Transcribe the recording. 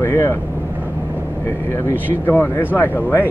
Here. I mean, she's going, it's like a lake.